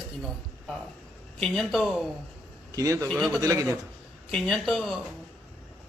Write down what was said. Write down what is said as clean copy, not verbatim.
Destino. 500. 500, 500, 500. 500.